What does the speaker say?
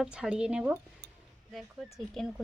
ছাড়িয়ে নেব। দেখো চিকেন।